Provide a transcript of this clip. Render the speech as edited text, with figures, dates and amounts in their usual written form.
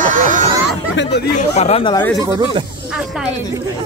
Parranda la vez y por bruta. Hasta él.